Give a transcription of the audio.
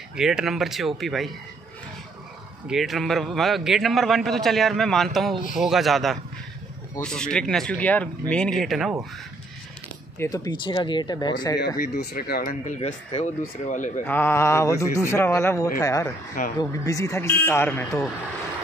Gate number 6 OP भाई। Gate number 1 पे तो चल यार मैं मानता हूँ होगा ज़्यादा स्ट्रिक्टनेस, क्योंकि यार मेन गेट है ना वो, ये तो पीछे का गेट है, बैक साइड का। अभी दूसरे कार अंकल व्यस्त थे, वो दूसरे वाले पे। हाँ वो दूसरा वाला वो था यार, हाँ। वो बिजी था किसी कार में तो।